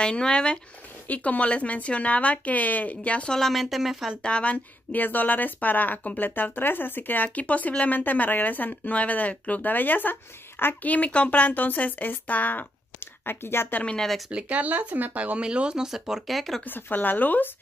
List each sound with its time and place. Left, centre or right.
0.0 s speech: left
1.0 s speech: left
3.3 s speech: centre
4.2 s speech: left
4.9 s speech: left
7.2 s speech: left
9.7 s speech: left
10.8 s speech: left
13.0 s speech: left
14.5 s speech: right
15.1 s speech: right
15.8 s speech: centre
16.6 s speech: left